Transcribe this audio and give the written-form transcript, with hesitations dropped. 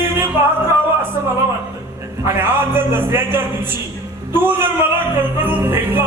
नेहमी पाहत राहावं असं मला वाटतं. आणि आज जर दसऱ्याच्या दिवशी तू जर मला कडकडून भेटला.